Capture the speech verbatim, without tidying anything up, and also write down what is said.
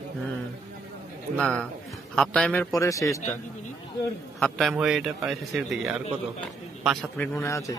হুম, না, হাফ টাইমের পরে শেষটা, হাফ টাইম হয়ে এটা প্রায় শেষের দিকে, আর কত পাঁচ সাত মিনিট মনে আছে।